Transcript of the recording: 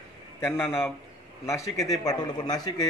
त्यांना नाशिक येथे पाठवलं, पण नाशिक.